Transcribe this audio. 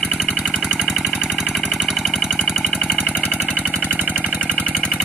(no speech)